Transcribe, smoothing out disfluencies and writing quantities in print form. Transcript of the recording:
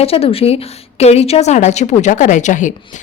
दिवशी केळीच्या झाडाची पूजा करायची आहे.